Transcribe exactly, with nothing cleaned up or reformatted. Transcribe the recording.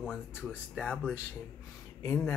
Ones to establish him in that.